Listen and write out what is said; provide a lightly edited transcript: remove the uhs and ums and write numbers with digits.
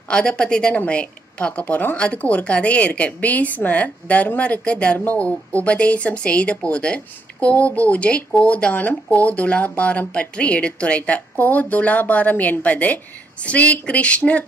அதை பற்றி தான் நம்ம பார்க்க போகிறோம். அதுக்கு ஒரு கதையே இருக்கு. பீஷ்மர் தர்மருக்கு தர்ம உபதேசம் செய்த போது கோபூஜை, கோதானம், கோதுலாபாரம் பற்றி எடுத்துரைத்தார். கோதுலாபாரம் என்பது ஸ்ரீ கிருஷ்ண